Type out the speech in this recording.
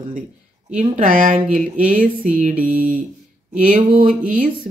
In triangle ACD, AO is